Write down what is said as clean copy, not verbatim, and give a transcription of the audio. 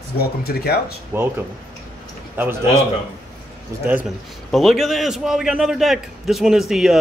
Welcome to the couch. Welcome. That was Desmond. Welcome. It was Desmond. But look at this. Wow, we got another deck. This one is the